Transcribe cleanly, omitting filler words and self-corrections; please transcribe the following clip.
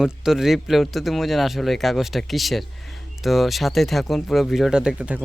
উত্তর রিপ্লাই উত্তর দিব যে আসলে এই কাগজটা কিসের। তো সাথেই থাকুন, পুরো ভিডিওটা দেখতে থাকুন।